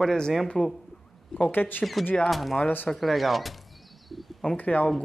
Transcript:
Por exemplo, qualquer tipo de arma, olha só que legal. Vamos criar